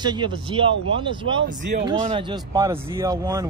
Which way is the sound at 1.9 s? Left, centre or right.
Centre.